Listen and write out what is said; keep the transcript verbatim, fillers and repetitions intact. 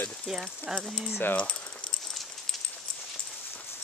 Yeah. So.